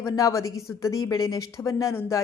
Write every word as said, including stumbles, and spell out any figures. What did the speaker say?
ಒದಗಿಸುತ್ತದೆ. ಬೆಳೆ ನಷ್ಟವನ್ನು ನೋಂದಾಯಿಸುತ್ತದೆ.